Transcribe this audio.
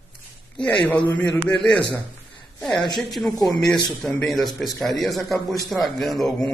E aí, Valdomiro, beleza? A gente no começo também das pescarias acabou estragando alguns.